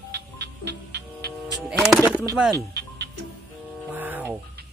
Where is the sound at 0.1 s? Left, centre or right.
Right.